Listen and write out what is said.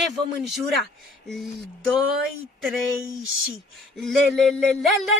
Vom înjura. 2, 3 și le le le le le.